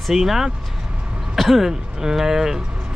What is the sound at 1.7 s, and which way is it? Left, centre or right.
Speech, centre.